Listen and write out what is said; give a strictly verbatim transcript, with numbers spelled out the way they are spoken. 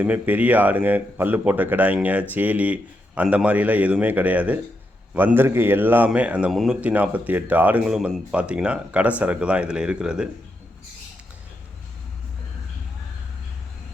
எதுவுமே பெரிய ஆடுங்க, பல்லு போட்ட கிடாய்ங்க, சேலி அந்த மாதிரிலாம் எதுவுமே கிடையாது. வந்திருக்கு எல்லாமே அந்த முந்நூற்றி நாற்பத்தி எட்டு ஆடுங்களும் வந்து பார்த்திங்கன்னா கடை சரக்கு தான் இதில் இருக்கிறது.